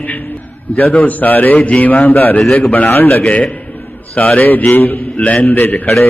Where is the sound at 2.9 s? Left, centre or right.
Left.